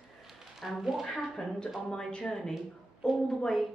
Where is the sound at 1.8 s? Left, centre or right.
Left.